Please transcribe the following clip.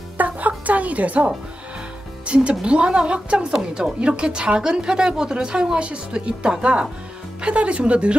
딱 확장이 돼서 진짜 무한한 확장성이죠. 이렇게 작은 pedalboard를 사용하실 수도 있다가 페달이 좀 더 늘어.